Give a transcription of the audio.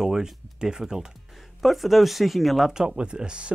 Storage difficult. But for those seeking a laptop with a